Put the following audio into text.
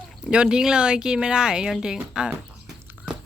โยนทิ้งเลยกินไม่ได้โยนทิ้งอ่ะ